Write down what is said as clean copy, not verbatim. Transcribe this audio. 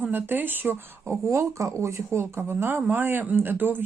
На те, що голка, ось голка, вона має довгі.